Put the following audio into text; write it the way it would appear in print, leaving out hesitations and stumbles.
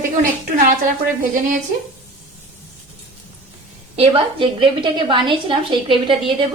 দেখুন একটু নাড়াচাড়া করে ভেজে নিয়েছি। এবার যে গ্রেভিটাকে বানিয়েছিলাম সেই গ্রেভিটা দিয়ে দেব।